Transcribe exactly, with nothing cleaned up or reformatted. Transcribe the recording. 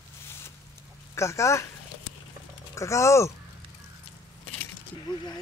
काका, काका हो।